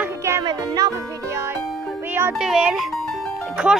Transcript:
Back again with another video. We are doing cross.